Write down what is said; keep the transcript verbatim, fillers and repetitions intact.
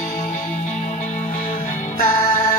Back.